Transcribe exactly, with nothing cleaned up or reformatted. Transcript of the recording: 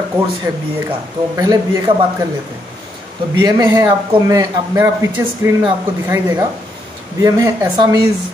Course है BA का। तो पहले बीए का बात कर लेते हैं। तो बीए में है आपको, मैं अब मेरा पीछे स्क्रीन में आपको दिखाई देगा, बीए में है असमीज।